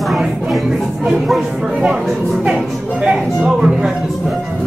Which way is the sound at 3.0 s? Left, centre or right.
Centre.